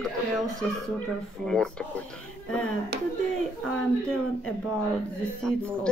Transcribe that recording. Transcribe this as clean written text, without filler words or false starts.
Healthy superfoods. Мор какой-то. Today I'm telling about the seeds of